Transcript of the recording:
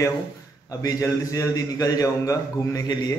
हूँ, अभी जल्दी से जल्दी निकल जाऊँगा घूमने के लिए।